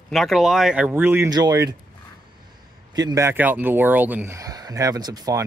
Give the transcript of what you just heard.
Not gonna lie, I really enjoyed getting back out in the world and having some fun.